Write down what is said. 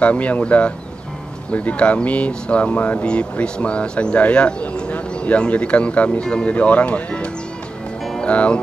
Kami yang udah mendidik kami selama di Prisma Sanjaya, yang menjadikan kami sudah menjadi orang lah gitu.